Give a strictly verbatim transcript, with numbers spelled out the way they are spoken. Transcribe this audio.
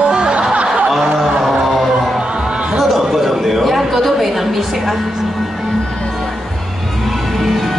아, 하나도 안 꺼졌네요. 一個都未能滅熄啊！